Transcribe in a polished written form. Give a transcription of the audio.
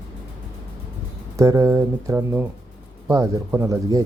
तर मित्रांनो, पहा, जर कोणालाच घ्यायचं.